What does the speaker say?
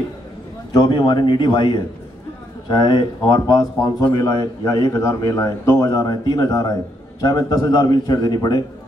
जो भी हमारे नीडी भाई है, चाहे हमारे पास 500 मेल आए या 1000 मेल आए, 2000 आए, 3000 आए, चाहे हमें 10,000 व्हील चेयर देनी पड़े।